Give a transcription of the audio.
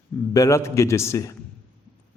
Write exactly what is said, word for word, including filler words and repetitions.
Berat Gecesi.